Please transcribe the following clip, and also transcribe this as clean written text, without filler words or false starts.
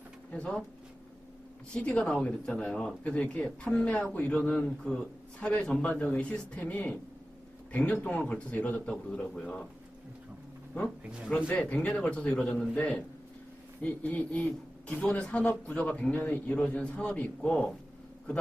해서 CD가 나오게 됐잖아요. 그래서 이렇게 판매하고 이러는 그 사회 전반적인 시스템이 100년 동안 걸쳐서 이루어졌다고 그러더라고요. 그렇죠. 어? 100년. 그런데 100년에 걸쳐서 이루어졌는데 이 기존의 산업 구조가 100년에 이루어지는 산업이 있고 그